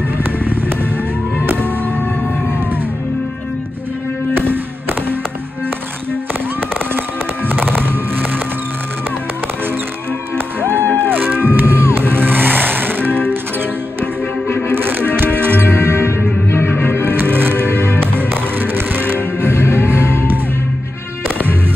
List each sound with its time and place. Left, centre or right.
0.2 s fireworks: right
1.4 s music: right
7.4 s music: right
10.3 s music: right
14.8 s music: right
16.4 s music: left
17.0 s music: right
20.0 s music: left